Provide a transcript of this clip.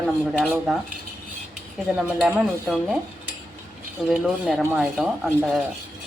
நம்மளுடைய அளவு தான் இது. நம்ம லெமன் விட்டோடனே வெளூர் நிறமாக ஆகிடும். அந்த.